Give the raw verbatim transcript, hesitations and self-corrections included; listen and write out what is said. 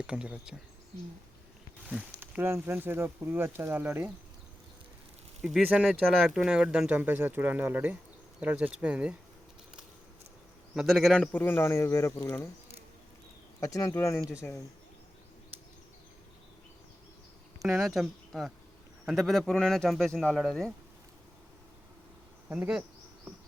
ఎక్కడి నుంచి వచ్చా? చూడండి ఫ్రెండ్స్, ఏదో పురుగు వచ్చేది ఆల్రెడీ. ఈ బీస్ అనేది చాలా యాక్టివ్ ఉన్నాయి కాబట్టి దాన్ని చంపేశారు. చూడండి, ఆల్రెడీ ఎలా చచ్చిపోయింది. మధ్యలోకి ఎలాంటి పురుగులు రాని వేరే పురుగులను వచ్చిందని చూడండి. నేను చూసాను నైనా చంప అంత పెద్ద పురుగునైనా చంపేసింది ఆల్రెడీ అది. అందుకే.